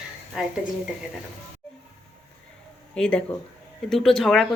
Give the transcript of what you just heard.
আর একটা জিনিস দেখায়, দাঁড়াও। এই দেখো, দুটো ঝগড়া।